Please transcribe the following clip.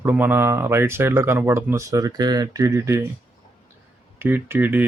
ఇప్పుడు మన రైట్ సైడ్లో కనబడుతున్న సరికి టీటీడీ.